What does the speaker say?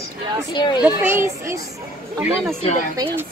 The face is, I wanna see the face.